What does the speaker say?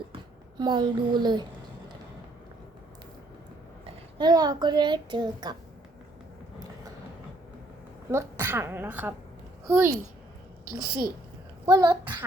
มองดูเลย แล้วเราก็ได้เจอกับ รถถังนะครับ เฮ้ย จริงสิ ว่ารถถัง